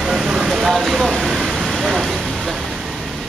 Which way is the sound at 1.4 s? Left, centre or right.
Centre.